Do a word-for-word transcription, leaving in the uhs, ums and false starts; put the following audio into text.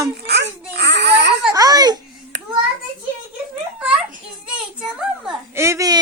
Ay. Duvarda çizgi film var. İzleyin, tamam mı? Evet.